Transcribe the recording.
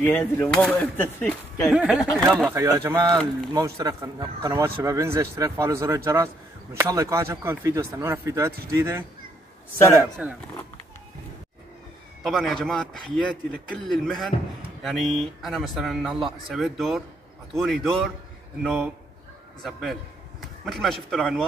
جهاز الموقف. يلا خيو يا جماعة، اللي ما مشترك قنوات شباب ينزل اشترك، فعلوا زر الجرس، وان شاء الله يكون عجبكم الفيديو. استنونا في فيديوهات جديدة. سلام. سلام. طبعا يا جماعة تحياتي لكل المهن. يعني أنا مثلا هلا سويت دور، أعطوني دور انه زبال، مثل ما شفتوا العنوان.